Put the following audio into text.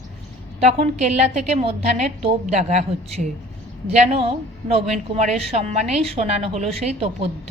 তখন কেল্লা থেকে মধ্যাহ্নের তোপ দাগা হচ্ছে, যেন নবীন কুমারের সম্মানেই শোনানো হলো সেই তোপধ্বনি।